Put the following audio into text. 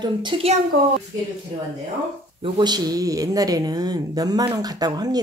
좀 특이한 거 두 개를 데려왔네요. 요것이 옛날에는 몇만 원 갔다고 합니다.